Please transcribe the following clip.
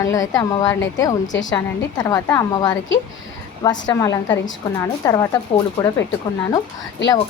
అయితే అమ్మవారిని అయితే ఉంచేశానండి. తర్వాత అమ్మవారికి వస్త్రం అలంకరించుకున్నాను. తర్వాత పూలు కూడా పెట్టుకున్నాను. ఇలా.